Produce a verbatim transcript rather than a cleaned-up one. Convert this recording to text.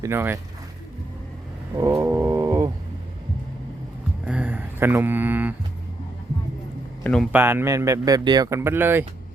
พี่น้องเอ้ย โอ้ อ่าขนม ขนมปานแม่นแบบแบบเดียวกันเบิดเลย